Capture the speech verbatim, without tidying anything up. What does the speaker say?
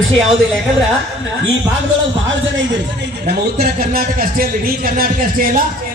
ಖುಷಿ ಯಾವುದಿಲ್ಲ. ಯಾಕಂದ್ರ ಈ ಭಾಗದೊಳಗೆ ಬಹಳ ಜನ ಇದ್ದೀರಿ. ನಮ್ಮ ಉತ್ತರ ಕರ್ನಾಟಕ ಅಷ್ಟೇ ಅಲ್ಲ, ಇಡೀ ಕರ್ನಾಟಕ ಅಷ್ಟೇ ಅಲ್ಲ.